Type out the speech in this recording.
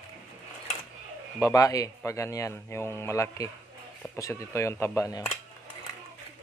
Babae, pag ganyan, yung malaki. Tapos ito yung taba niya.